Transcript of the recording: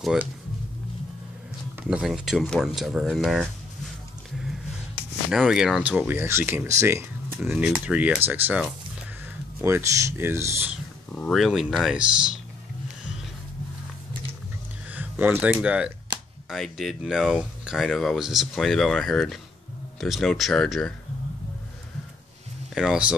Booklet. Nothing too important ever in there. Now we get on to what we actually came to see, the new 3DS XL, which is really nice. One thing that I did know, kind of, I was disappointed about when I heard, there's no charger. And also,